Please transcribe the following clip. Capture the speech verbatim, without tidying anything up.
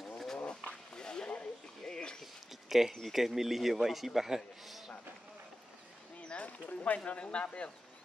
កេកេមីលីអ្វីស៊ីបា នេះណាព្រឺមិននៅនឹងណាពេល។